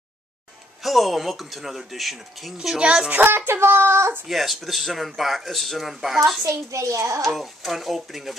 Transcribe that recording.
Hello and welcome to another edition of King Joe's Collectibles. Yes, but this is an unboxing video. Well, unopening of